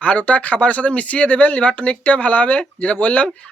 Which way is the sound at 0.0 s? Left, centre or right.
Left.